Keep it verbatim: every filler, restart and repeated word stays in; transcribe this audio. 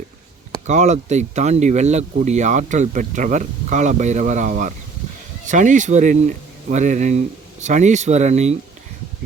காலத்தை தாண்டி வெல்லக்கூடிய ஆற்றல் பெற்றவர் காலபைரவர் ஆவார். சனீஸ்வரன் வரனின் சனீஸ்வரனின்.